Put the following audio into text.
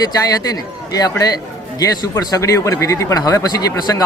જે ચાય હતી ને એ આપણે ગેસ ઉપર સગડી ઉપર પીધી હતી, પણ હવે પછી જે પ્રસંગ.